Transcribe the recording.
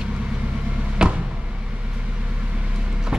(no speech)